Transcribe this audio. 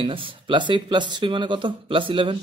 Minus, +8 + 3 মানে কত? +11।